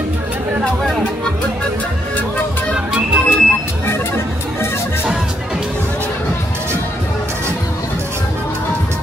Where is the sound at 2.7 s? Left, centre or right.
Centre.